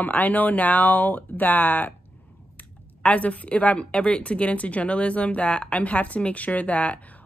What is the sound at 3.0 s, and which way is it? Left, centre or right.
A woman's voice, left.